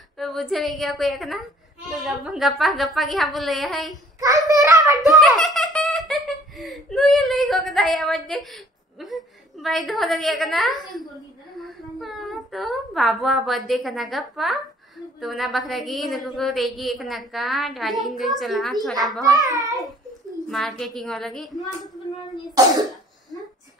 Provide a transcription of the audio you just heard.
ᱯᱮ ᱵᱩᱡᱷᱟᱹᱣᱮᱫ ᱜᱮᱭᱟ ᱚᱠᱚᱭᱟᱜ ᱠᱟᱱᱟ᱾ ᱛᱚ ᱜᱟᱯᱟ ᱜᱮ ᱦᱟᱸᱜ ᱵᱚ ᱞᱟᱹᱭᱟ, ᱦᱳᱭ᱾ कल मेरा बर्थडे है। ᱱᱩᱭᱮ ᱞᱟᱹᱭ ᱜᱚᱫ ᱠᱮᱫᱟ ᱟᱭᱟᱜ ᱵᱟᱨᱛᱷᱰᱮ᱾ ᱵᱟᱭ ᱫᱚᱦᱚ ᱫᱟᱲᱮᱭᱟᱜ ᱠᱟᱱᱟ᱾ ᱛᱚ ᱵᱟᱵᱩᱣᱟᱜ ᱵᱟᱨᱛᱷᱰᱮ ᱠᱟᱱᱟ ᱜᱟᱯᱟ᱾ ᱛᱚ ᱚᱱᱟ ᱵᱟᱠᱷᱨᱟ ᱜᱮ ᱱᱩᱠᱩ ᱠᱚ ᱨᱮᱰᱤᱭᱮᱫ ᱠᱟᱱᱟ ᱠᱟᱨᱰ, ᱟᱨ ᱤᱧ ᱫᱚᱧ ᱪᱟᱞᱟᱜᱼᱟ ᱛᱷᱚᱲᱟ ᱵᱚᱦᱩᱛ ᱢᱟᱨᱠᱮᱴᱤᱝ ᱞᱟᱹᱜᱤᱫ᱾